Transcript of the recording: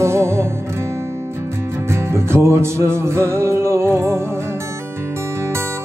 The courts of the Lord.